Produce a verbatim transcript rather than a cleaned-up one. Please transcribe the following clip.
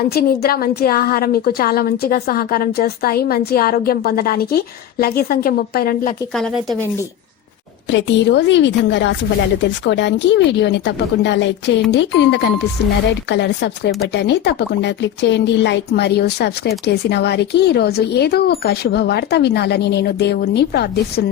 మంచి నిద్ర, మంచి ఆహారం మీకు చాలా మంచిగా సహకారం చేస్తాయి మంచి ఆరోగ్యం పొందడానికి. లక్కీ సంఖ్య ముప్పై రెండు, లక్కీ కలర్ అయితే వెండి. ప్రతిరోజు ఈ విధంగా రాశి ఫలాలు తెలుసుకోవడానికి వీడియోని తప్పకుండా లైక్ చేయండి. క్రింద కనిపిస్తున్న red colour subscribe button ని తప్పకుండా క్లిక్ చేయండి. లైక్ మరియు సబ్స్క్రైబ్ చేసిన వారికి ఈ రోజు ఏదో ఒక శుభవార్త వినాలని నేను దేవుణ్ణి ప్రార్థిస్తున్నాను.